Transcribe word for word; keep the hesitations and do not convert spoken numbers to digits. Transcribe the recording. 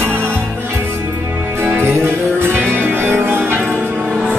Till the river runs.